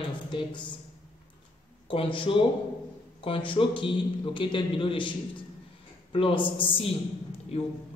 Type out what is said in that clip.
Of text, Control key located below the shift plus C, you.